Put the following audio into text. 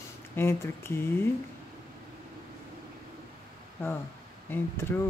Entra aqui. Ó, entrou.